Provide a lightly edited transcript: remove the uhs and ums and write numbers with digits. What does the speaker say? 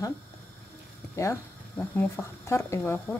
Ya, laakiin muufa khatar waa qurux.